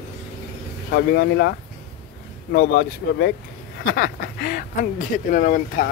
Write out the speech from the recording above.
Sabi nga nila, nobody's perfect. Andito na naman tayo.